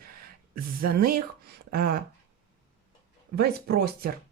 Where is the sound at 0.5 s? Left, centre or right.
Right.